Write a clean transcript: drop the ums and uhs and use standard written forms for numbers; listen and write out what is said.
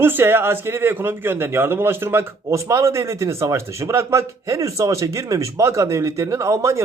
Rusya'ya askeri ve ekonomik yönden yardım ulaştırmak, Osmanlı Devleti'ni savaş dışı bırakmak, henüz savaşa girmemiş Balkan devletlerinin Almanya